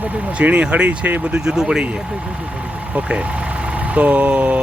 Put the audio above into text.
ઝીણી હળી છે એ બધું જુદું પડી જાય. બધું જુદું પડી જાય. ઓકે, તો.